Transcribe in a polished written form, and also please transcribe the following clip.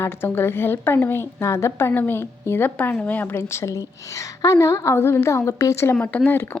அடுத்தவங்களுக்கு ஹெல்ப் பண்ணுவேன், நான் அதை பண்ணுவேன், இதை பண்ணுவேன் அப்படின்னு சொல்லி. ஆனால் அது வந்து அவங்க பேச்சில் மட்டும்தான் இருக்கும்.